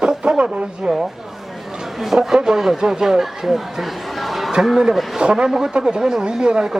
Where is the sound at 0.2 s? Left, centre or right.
Right.